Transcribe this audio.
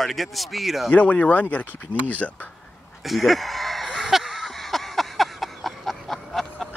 To get the speed up. You know, when you run, you got to keep your knees up. You got.